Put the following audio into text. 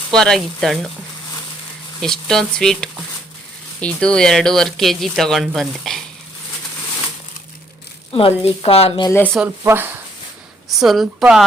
ಸೂಪರಾಗಿತ್ತು ಹಣ್ಣು, ಎಷ್ಟೊಂದು ಸ್ವೀಟ್. ಇದು 2.5 ಕೆಜಿ ತಗೊಂಡು ಬಂದೆ. ಮಲ್ಲಿಕಾ ಆಮೇಲೆ ಸ್ವಲ್ಪ ಸ್ವಲ್ಪ.